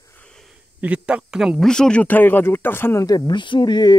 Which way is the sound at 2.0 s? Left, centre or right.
Left.